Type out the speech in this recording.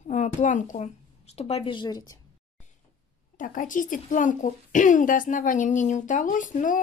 планку, чтобы обезжирить. Так, очистить планку до основания мне не удалось, но